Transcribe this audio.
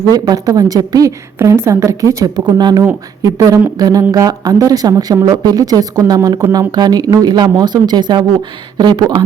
నువ్వే భర్తవని చెప్పి ఫ్రెండ్స్ అందరికీ చెప్పుకున్నాను. ఇద్దరం ఘనంగా అందరి సమక్షంలో పెళ్లి చేసుకుందాం అనుకున్నాం. కానీ నువ్వు ఇలా మోసం చేశావు. రేపు.